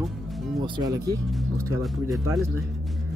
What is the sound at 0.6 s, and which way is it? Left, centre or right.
Speech, centre.